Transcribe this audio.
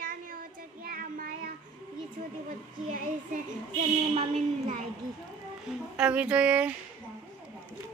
हो चुकी है अमाया, ये छोटी बच्ची है, इसे मेरी मम्मी नहलाएगी। अभी तो ये।